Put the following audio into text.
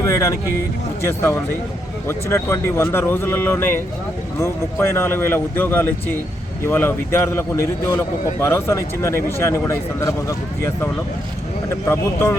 వేయడానికి కృషి చేస్తూ ఉంది. వచ్చినటువంటి 100 రోజులలోనే 34,000 ఉద్యోగాలు ఇచ్చి ఇవాళ విద్యార్థులకు, నిరుద్యోగులకు ఒక భరోసానిచ్చిందనే విషయాన్ని కూడా ఈ సందర్భంగా గుర్తు చేస్తూ ఉన్నాం. అంటే ప్రభుత్వం.